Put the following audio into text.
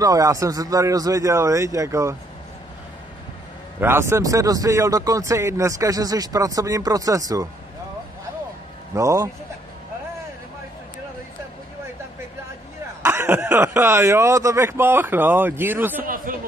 No, já jsem se tady dozvěděl, viď, jako. Já jsem se dozvěděl dokonce i dneska, že jsi v pracovním procesu. Jo, ano. No. Ale nemáš co dělat, když se podívaj, tam pěkná díra. Jo, to bych mohl, no. Díru.